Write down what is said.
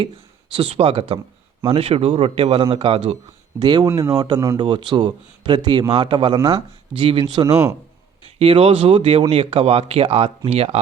సుస్వాగతం. మనుషుడు రొట్టె వలన కాదు, దేవుని నోట నుండి వచ్చు ప్రతి మాట వలన జీవించును. ఈరోజు దేవుని యొక్క వాక్య ఆత్మీయ.